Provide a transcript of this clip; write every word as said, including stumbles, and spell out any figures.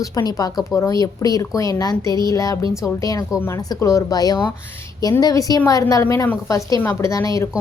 Use பண்ணி பார்க்க போகிறோம், எப்படி இருக்கும் என்னான்னு தெரியல அப்படின்னு சொல்லிட்டு எனக்கு ஒரு மனசுக்குள்ளே ஒரு பயம். எந்த விஷயமா இருந்தாலுமே நமக்கு ஃபஸ்ட் டைம் அப்படி தானே இருக்கும்.